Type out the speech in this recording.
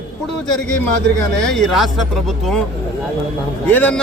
ఎప్పుడు జరిగే మాదిరిగానే ఈ రాష్ట్ర ప్రభుత్వం ఏదన్నా.